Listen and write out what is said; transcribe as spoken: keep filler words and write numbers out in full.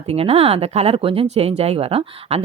பார்த்தீங்கன்னா அந்த கலர் கொஞ்சம் சேஞ்ச் ஆகி வரும். அந்த.